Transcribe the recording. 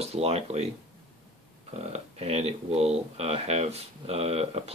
Likely, and it will have a